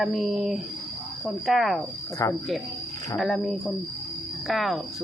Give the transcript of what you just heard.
มีคน9กับคน7บารมีคน9